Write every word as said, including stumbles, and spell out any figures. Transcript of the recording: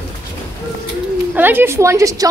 Imagine if one just jumped.